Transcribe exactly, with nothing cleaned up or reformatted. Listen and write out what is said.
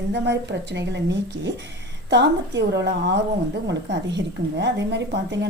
இந்த மாதிரி பிரச்சனைகளை நீக்கி தாம்பத்திய உறவுல ஆர்வம் வந்து உங்களுக்கு அதிகரிக்குங்க. அதே மாதிரி பார்த்தீங்க.